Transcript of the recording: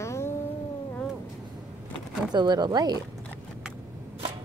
It's a little light.